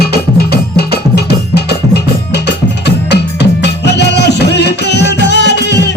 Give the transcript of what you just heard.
সইতে নারী।